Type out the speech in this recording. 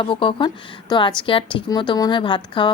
কখন। তো আজকে আর ঠিকমতো মনে হয় ভাত খাওয়া।